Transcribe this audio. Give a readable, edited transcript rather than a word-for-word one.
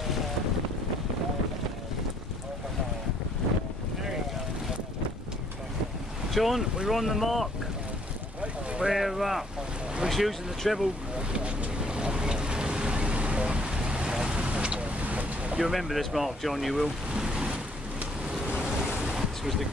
John, we're on the mark where I was using the treble. You remember this mark, John, you will. This was the